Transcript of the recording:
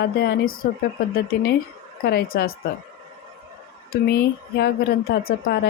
साध्या आणि सोप्या पद्धतीने करायचं असतं. तुम्ही ह्या ग्रंथाचं पारायण.